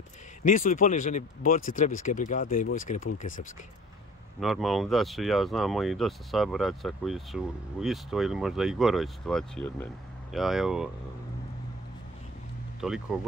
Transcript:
Nisu li poniženi borci Trebinjske brigade i Vojske Republike Srpske? Normalno da su, ja znam mojih dosta saboraca koji su u istoj ili možda i goroj situaciji od mene. Ja evo, toliko